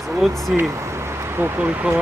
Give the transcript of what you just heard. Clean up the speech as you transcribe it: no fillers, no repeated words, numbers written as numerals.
Rezoluciji, ukoliko